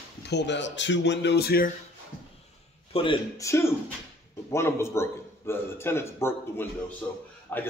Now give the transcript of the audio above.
Pulled out two windows here, put in two. One of them was broken. The tenants broke the window, so I just